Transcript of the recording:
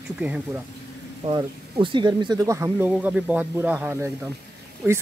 चुके हैं पूरा। और उसी गर्मी से देखो हम लोगों का भी बहुत बुरा हाल है एकदम। इस।